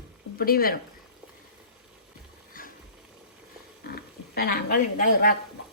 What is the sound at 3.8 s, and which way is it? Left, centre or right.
Speech, left.